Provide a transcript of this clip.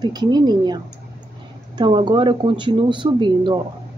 Pequenininha. Então, agora eu continuo subindo, ó.